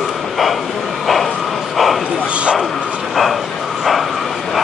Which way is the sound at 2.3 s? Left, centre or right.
Right.